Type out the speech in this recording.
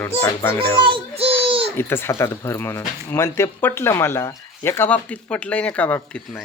टाक बांगड्या वगैरे इथंच हातात भर म्हणून. म्हणते पटलं मला, एका बाबतीत पटलं आणि एका बाबतीत नाही.